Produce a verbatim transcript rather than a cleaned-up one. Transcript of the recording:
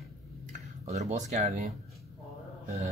رو باز کردیم.